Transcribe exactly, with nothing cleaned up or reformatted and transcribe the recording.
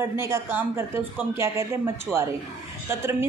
पकड़ने का काम करते हैं उसको हम क्या कहते हैं? मछुआरे। तत्र।